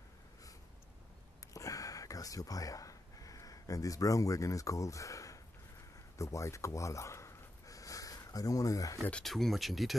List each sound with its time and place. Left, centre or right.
1.5 s a sound: left
6.1 s gasp: left
9.2 s speech: centre